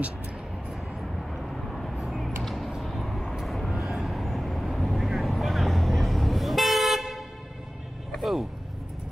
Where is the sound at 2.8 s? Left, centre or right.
Centre.